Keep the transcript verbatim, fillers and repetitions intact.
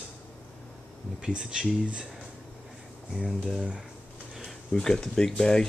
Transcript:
And a piece of cheese. And uh, we've got the big bag.